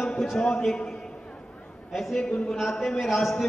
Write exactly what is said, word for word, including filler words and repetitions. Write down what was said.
कुछ और एक ऐसे गुनगुनाते में रास्ते।